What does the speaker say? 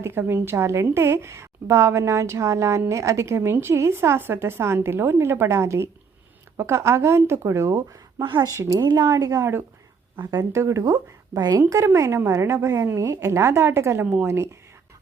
అధిగమించాలంటే భావనాజాలాన్ని అధిగమించి శాశ్వత శాంతిలో నిలబడాలి. ఒక ఆగంతుకుడు మహర్షిని ఇలా అడిగాడు. ఆగంతుకుడు భయంకరమైన మరణ భయాన్ని ఎలా దాటగలము అని.